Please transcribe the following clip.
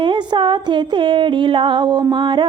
સાથે તેડી લાવો મારા.